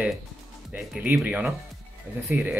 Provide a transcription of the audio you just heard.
De equilibrio, ¿no? Es decir,